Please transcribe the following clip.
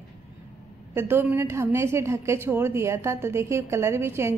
तो 2 मिनट हमने इसे ढक के छोड़ दिया था। तो देखिए कलर भी चेंज।